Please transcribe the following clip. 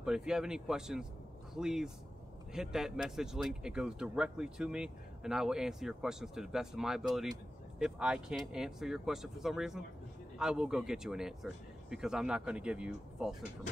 But if you have any questions, please hit that message link. It goes directly to me, and I will answer your questions to the best of my ability. If I can't answer your question for some reason, I will go get you an answer, because I'm not going to give you false information.